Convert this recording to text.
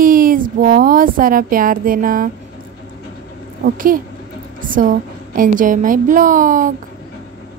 बहुत सारा प्यार देना। Okay, so enjoy my vlog.